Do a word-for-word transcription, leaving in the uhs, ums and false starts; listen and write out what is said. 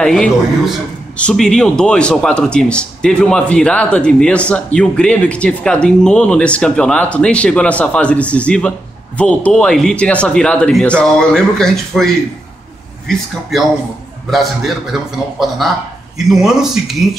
Aí subiriam dois ou quatro times. Teve uma virada de mesa e o Grêmio, que tinha ficado em nono nesse campeonato, nem chegou nessa fase decisiva, voltou à elite nessa virada de mesa. Então, eu lembro que a gente foi vice-campeão brasileiro, perdemos o final para o Paraná, e no ano seguinte